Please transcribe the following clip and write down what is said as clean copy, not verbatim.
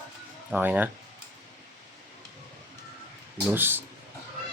Okay na? Loose.